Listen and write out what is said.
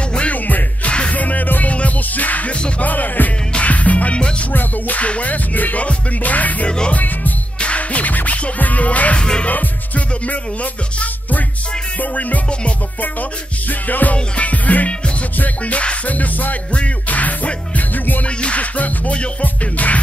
A real man. 'Cause on that other level, shit gets up out of hand. I'd much rather whip your ass, nigga, than black nigga. So bring your ass, nigga, to the middle of the streets. But remember, motherfucker, shit goes deep. So check nuts and decide real quick. You wanna use your strap for your fucking.